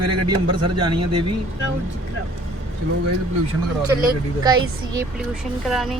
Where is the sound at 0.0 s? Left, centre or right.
Right.